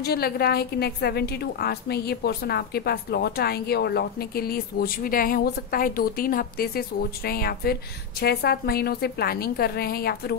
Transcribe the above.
मुझे लग रहा है कि नेक्स्ट 72 आवर्स में ये पर्सन आपके पास लौट आएंगे और लौटने के लिए सोच भी रहे हैं। हो सकता है 2-3 हफ्ते से सोच रहे हैं या फिर 6-7 महीनों से प्लानिंग कर रहे हैं, या फिर हो